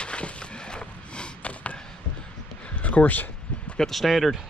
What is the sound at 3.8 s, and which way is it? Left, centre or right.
Speech, centre.